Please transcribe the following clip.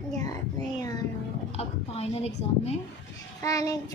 याद नहीं आ रहा। अब फाइनल एग्ज़ाम में। फाइनल।